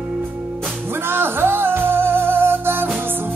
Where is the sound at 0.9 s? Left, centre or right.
Right.